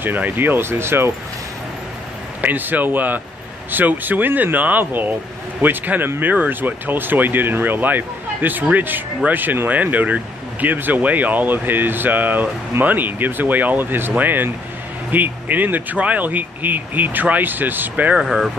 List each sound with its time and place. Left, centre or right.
0.0 s speech: right
2.4 s speech: right
18.2 s speech: centre